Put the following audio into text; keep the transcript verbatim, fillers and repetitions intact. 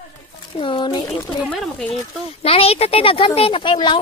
No, na ito. Ito, gamay ra man kay ito. Nanay ito te daghan te napay ulaw.